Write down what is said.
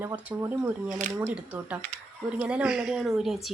കുറച്ചും കൂടി മുരിങ്ങയിലും കൂടി എടുത്തു കേട്ടോ. മുരിങ്ങയില ഓൾറെഡി ഞാൻ ഊരി വെച്ച്.